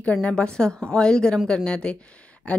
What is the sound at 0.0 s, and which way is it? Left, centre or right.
A woman's voice, centre.